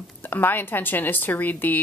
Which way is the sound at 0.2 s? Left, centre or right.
Left.